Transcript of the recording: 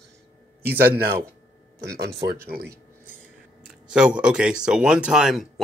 He said no, unfortunately. So, okay, so one time,